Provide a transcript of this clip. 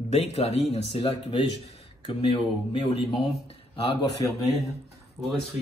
Bem clarinha, sei lá que vejo que meu limão, a água fervendo, vou resfriar.